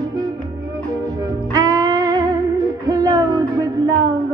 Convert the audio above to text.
And close with love.